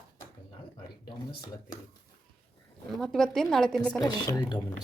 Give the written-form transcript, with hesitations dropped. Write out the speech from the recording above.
ನಾಳೆ ಮಾಡಿ ಡೊಮಿನೋಸ್ ಇವತ್ತಿಗೆ. ಮತ್ತು ಇವತ್ತೇನು ನಾಳೆ ತಿನ್ಬೇಕಂದ್ರೆ. Special Domino's.